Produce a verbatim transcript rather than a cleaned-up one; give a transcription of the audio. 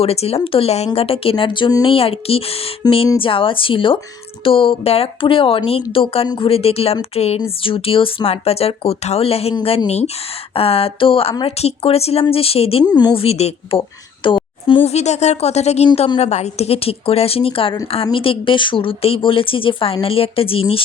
করেছিলাম। তো লেহেঙ্গাটা কেনার জন্যই আর কি মেন যাওয়া ছিল। তো ব্যারাকপুরে অনেক দোকান ঘুরে দেখলাম, ট্রেন্ডস, জুডিও, স্মার্ট বাজার, কোথাও লেহেঙ্গা নেই। তো আমরা ঠিক করেছিলাম যে সেদিন মুভি দেখব। তো মুভি দেখার কথাটা কিন্তু আমরা বাড়ি থেকে ঠিক করে আসিনি, কারণ আমি দেখবে শুরুতেই বলেছি যে ফাইনালি একটা জিনিস।